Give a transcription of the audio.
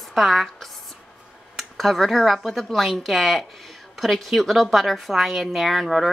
Box, covered her up with a blanket, put a cute little butterfly in there and wrote her